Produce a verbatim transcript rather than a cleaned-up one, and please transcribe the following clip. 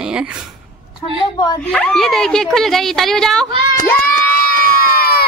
हम लोग बहुत ही ये देखिए खुल गई, ताली बजाओ।